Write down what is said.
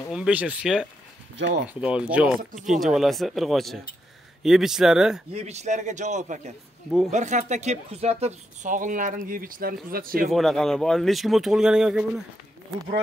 15 sutga javob. Xudo xohlasa javob. Ikkinchi bolasi irg'ochi. Yeb ichlari? Yeb ichlariga javob aka. Bu bir hafta kelib kuzatib, sog'inlarini, yeb ichlarini kuzatish. Telefon raqamlari bor. Necha kun bo'ldi tug'ilganiga aka buni? Bu bir.